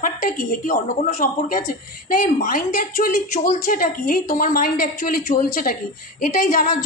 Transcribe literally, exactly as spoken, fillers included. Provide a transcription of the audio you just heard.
ব্যাপারটা কি? এ কি অন্য কোনো সম্পর্কে আছে, না এর মাইন্ড অ্যাকচুয়ালি চলছেটা কি? এই তোমার মাইন্ড অ্যাকচুয়ালি চলছেটা কি, এটাই জানার।